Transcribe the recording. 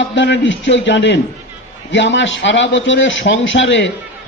আপনারা নিশ্চয় জানেন যে আমার সারা বছরের সংসারে